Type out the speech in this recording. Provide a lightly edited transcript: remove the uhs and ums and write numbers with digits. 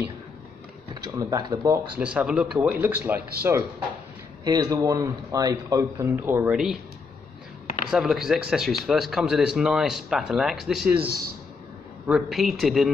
Picture on the back of the box. Let's have a look at what it looks like. So here's the one I've opened already. Let's have a look at his accessories first. Comes with this nice Battlax. This is repeated in